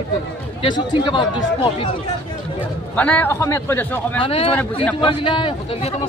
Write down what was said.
They should think about those poor people. মানে অসমীয়াত কৈ দিছো, অসমীয়াত মানে কিছুমানে বুজি নাপায়। ইউটিউবাৰ গিলাই হোটেল দিয়া। তোমাৰ।